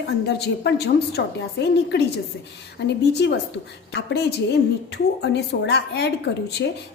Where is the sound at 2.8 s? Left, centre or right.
Left.